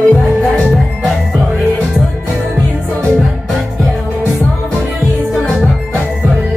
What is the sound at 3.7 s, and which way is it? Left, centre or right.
Music, centre.